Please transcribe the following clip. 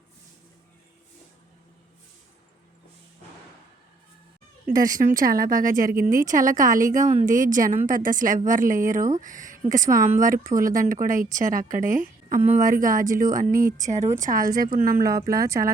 దర్శనం చాలా బాగా జరిగింది. చాలా ఖాళీగా ఉంది, జనం పెద్ద అసలు ఎవ్వరు లేరు. ఇంకా స్వామివారి పూలదండ కూడా ఇచ్చారు అక్కడే. అమ్మవారి గాజులు అన్నీ ఇచ్చారు. చాలాసేపు ఉన్నాం లోపల, చాలా.